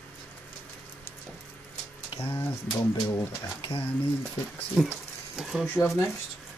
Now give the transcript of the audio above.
Garth Bomb Builder, can he fix it? What colour should you have next?